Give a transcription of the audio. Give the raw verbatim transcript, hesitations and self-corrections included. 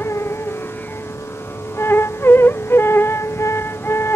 (no speech)